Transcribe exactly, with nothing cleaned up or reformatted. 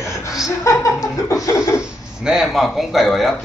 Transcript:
ね、まあ今回はやって。